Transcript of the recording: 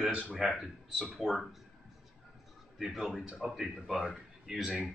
This, we have to support the ability to update the bug using